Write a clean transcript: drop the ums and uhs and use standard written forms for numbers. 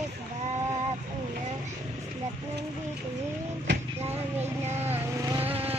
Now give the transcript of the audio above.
Bawat una, kislap ng bituin, lamig ng.